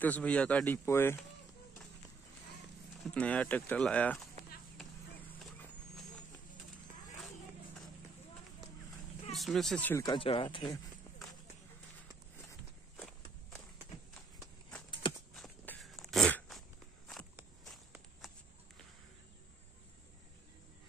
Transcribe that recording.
तो भैया का डिपो है, नया ट्रैक्टर लाया, इसमें से छिलका चढ़ा थे।